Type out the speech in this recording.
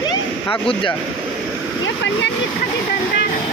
हाँ कूद जा। ये पनिया नहीं खा के गंदा।